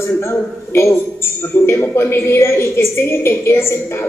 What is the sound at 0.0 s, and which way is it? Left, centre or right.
A man's voice, left.